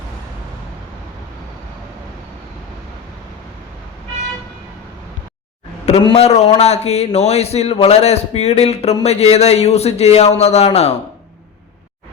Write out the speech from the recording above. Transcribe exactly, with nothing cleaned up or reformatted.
Trimmer ഓണാക്കി നോയ്സിൽ വളരെ സ്പീഡിൽ ട്രിം ചെയ്ത് യൂസ് ചെയ്യാവുന്നതാണ്.